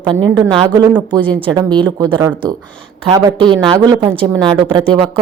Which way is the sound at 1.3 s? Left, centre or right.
Centre.